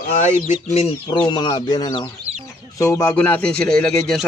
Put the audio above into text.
Ay Bitmin Pro mga abyan ano. So bago natin sila ilagay dyan sa